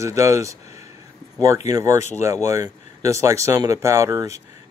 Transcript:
It does work universal that way, just like some of the powders.